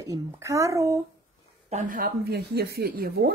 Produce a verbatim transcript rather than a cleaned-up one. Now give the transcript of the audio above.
Im Karo. Dann haben wir hier für Ihr Wohn.